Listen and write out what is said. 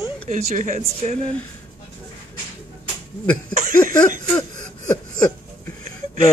Is your head spinning? No.